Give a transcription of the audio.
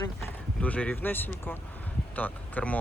Дуже рівнесенько. Так, кермо.